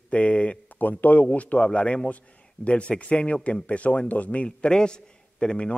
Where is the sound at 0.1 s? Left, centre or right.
Left.